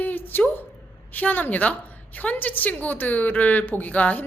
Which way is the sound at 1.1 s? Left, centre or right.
Left.